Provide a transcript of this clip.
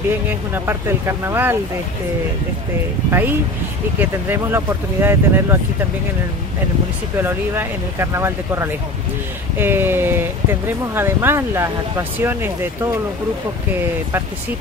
Bien, es una parte del carnaval de este país y que tendremos la oportunidad de tenerlo aquí también en el municipio de La Oliva, en el Carnaval de Corralejo. Tendremos además las actuaciones de todos los grupos que participan.